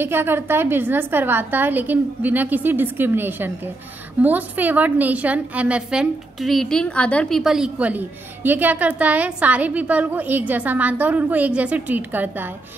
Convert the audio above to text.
ये क्या करता है, बिजनेस करवाता है लेकिन बिना किसी डिस्क्रिमिनेशन के। Most favoured nation MFN, treating other people equally. ये क्या करता है, सारे पीपल को एक जैसा मानता है और उनको एक जैसे ट्रीट करता है।